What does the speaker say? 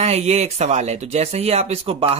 है, ये एक सवाल है। तो जैसे ही आप इसको बाहर